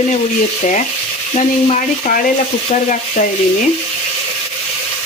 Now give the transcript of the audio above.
ಉಳಿಯುತ್ತೆ. ನಾನು ಹಿಂಗೆ ಮಾಡಿ ಕಾಳೆಲ್ಲ ಕುಕ್ಕರ್ಗೆ ಹಾಕ್ತಾಯಿದ್ದೀನಿ.